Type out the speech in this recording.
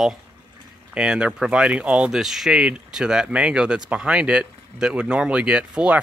And they're providing all this shade to that mango that's behind it that would normally get full